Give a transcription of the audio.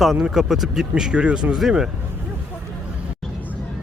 Standını kapatıp gitmiş, görüyorsunuz değil mi?